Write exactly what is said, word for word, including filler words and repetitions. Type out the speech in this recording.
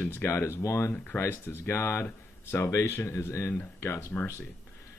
God is one, Christ is God, salvation is in God's mercy.